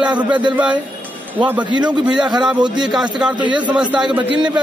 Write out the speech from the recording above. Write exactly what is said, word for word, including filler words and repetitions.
लाख रुपए दिलवाए। वहाँ वकीलों की भेजा खराब होती है। काश्तकार तो ये समझता है कि वकील ने।